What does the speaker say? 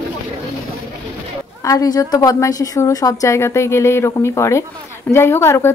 আর রিজোর তো বদমাইশি শুরু, সব জায়গাতেই গেলে এরকমই করে। যাই হোক, আর ওকে